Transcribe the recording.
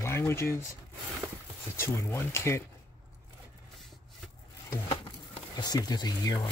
Languages. It's a 2-in-1 kit. Ooh, let's see if there's a year on.